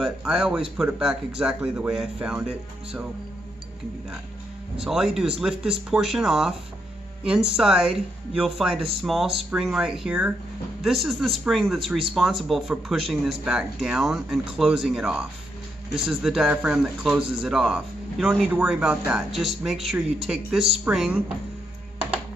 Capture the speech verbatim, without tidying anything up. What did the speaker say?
But I always put it back exactly the way I found it, so you can do that. So all you do is lift this portion off. Inside, you'll find a small spring right here. This is the spring that's responsible for pushing this back down and closing it off. This is the diaphragm that closes it off. You don't need to worry about that. Just make sure you take this spring.